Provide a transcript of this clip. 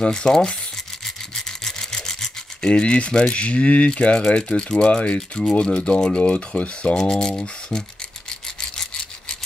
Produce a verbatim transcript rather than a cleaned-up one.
Un sens. Hélice magique, arrête-toi et tourne dans l'autre sens.